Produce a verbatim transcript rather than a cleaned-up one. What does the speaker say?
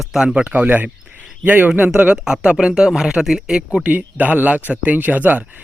स्थान पटकावले आहे. या योजनेअंतर्गत आतापर्यंत महाराष्ट्रातील एक कोटी दहा लाख सत्याऐंशी हजार.